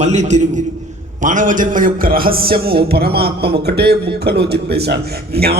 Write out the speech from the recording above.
మళ్ళీ తిరుగు. మానవ జన్మ యొక్క రహస్యము పరమాత్మ ఒకటే ముక్కలో చెప్పేశాడు.